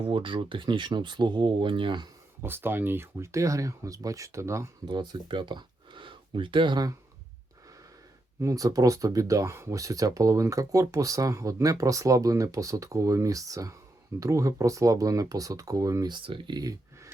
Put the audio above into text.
Проводжу технічне обслуговування останній Ультегрі. Ось бачите, да, 25-та Ультегра. Ну, це просто біда. Ось оця половинка корпуса, одне прослаблене посадкове місце, друге прослаблене посадкове місце. І